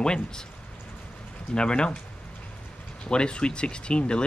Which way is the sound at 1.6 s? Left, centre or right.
Left.